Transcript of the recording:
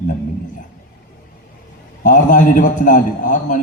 നമ്മിലില്ല. 6 4 24, 6 മണി.